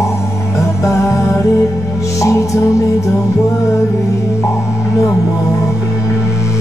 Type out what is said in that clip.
About it. She told me don't worry no more.